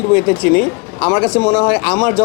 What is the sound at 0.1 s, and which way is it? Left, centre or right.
Speech, left.